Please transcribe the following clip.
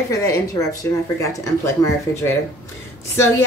For that interruption, I forgot to unplug my refrigerator. So yeah.